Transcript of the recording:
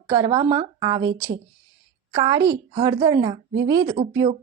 કરવામાં આવે છે. કાળી હળદરના વિવિધ ઉપયોગ.